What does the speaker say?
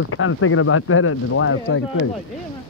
Was kind of thinking about that at the last second too. Like, damn.